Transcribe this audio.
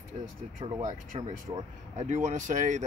Is the Turtle Wax Trim Restore. I do want to say